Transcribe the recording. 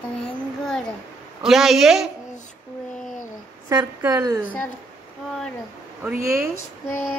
क्या है ये? Square. Circle. Circle. और ये? स्क्वायर।